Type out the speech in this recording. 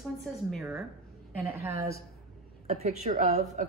This one says mirror, and it has a picture of a